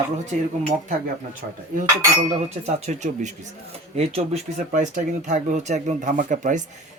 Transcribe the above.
তারপর হচ্ছে এরকম মগ থাকবে আপনার 6টা। এই হচ্ছে টোটালটা হচ্ছে 4 6 24 পিস। এই 24 পিসের প্রাইসটা কিন্তু থাকবে হচ্ছে একদম ধামাকা প্রাইস।